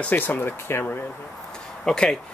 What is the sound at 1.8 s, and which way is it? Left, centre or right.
Speech, centre.